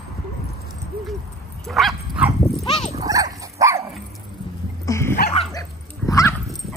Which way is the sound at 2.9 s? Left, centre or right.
Centre.